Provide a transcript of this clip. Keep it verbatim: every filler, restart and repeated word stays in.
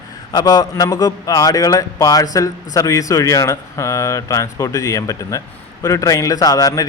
അപ്പോൾ നമുക്ക് ആടുകളെ പാഴ്സൽ സർവീസ് വഴിയാണ് ട്രാൻസ്പോർട്ട് ചെയ്യാൻ പറ്റുന്നത്. ഒരു ട്രെയിനിൽ സാധാരണ.